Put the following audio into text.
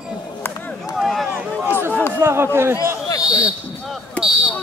Is dat voor vlag ook?